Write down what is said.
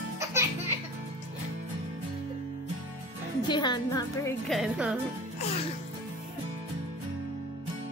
Yeah, not very good, huh?